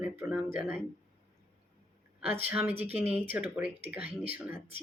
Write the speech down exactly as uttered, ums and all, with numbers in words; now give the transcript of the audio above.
প্রণাম জানাই। আজ স্বামীজিকে নিয়েই ছোট করে একটি কাহিনী শোনাচ্ছি।